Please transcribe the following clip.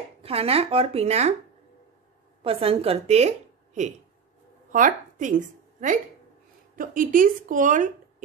खाना और पीना पसंद करते हैं, hot things, right. तो it is called.